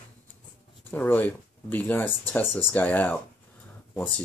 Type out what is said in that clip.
It's gonna really be nice to test this guy out once